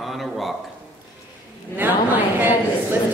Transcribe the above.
On a rock. Now my head is lifted.